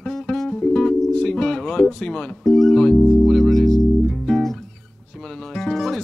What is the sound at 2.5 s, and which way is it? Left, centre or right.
Speech, centre.